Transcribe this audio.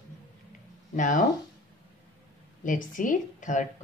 Now let's see third.